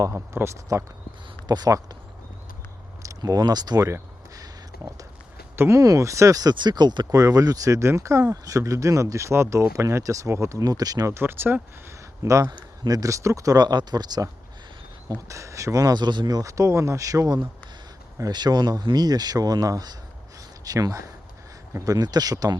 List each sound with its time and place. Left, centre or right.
0.1 s speech: right
1.5 s speech: right
3.0 s speech: right
3.8 s a sound: right
5.5 s speech: right
7.1 s speech: right
11.1 s speech: right
12.2 s speech: right
12.5 s speech: right
15.3 s speech: right
18.3 s speech: right
21.9 s speech: right